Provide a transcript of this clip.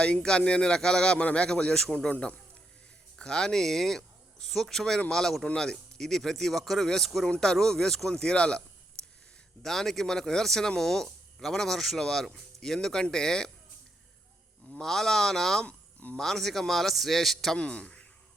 ఇంకా అన్ని అన్ని రకాలుగా మనం మేకప్లు చేసుకుంటూ ఉంటాం. కానీ సూక్ష్మమైన మాల ఒకటి ఉన్నది. ఇది ప్రతి ఒక్కరూ వేసుకొని ఉంటారు, వేసుకొని తీరాల. దానికి మనకు నిదర్శనము రమణ మహర్షుల వారు. ఎందుకంటే మాలానాం మానసిక మాల శ్రేష్టం.